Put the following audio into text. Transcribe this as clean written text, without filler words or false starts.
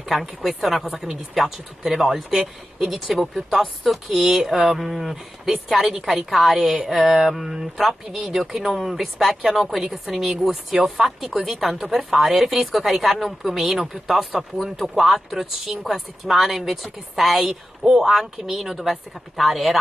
Anche questa è una cosa che mi dispiace tutte le volte e dicevo, piuttosto che rischiare di caricare troppi video che non rispecchiano quelli che sono i miei gusti o fatti così tanto per fare, preferisco caricarne un po' meno, piuttosto appunto 4-5 a settimana invece che 6 o anche meno dovesse capitare, è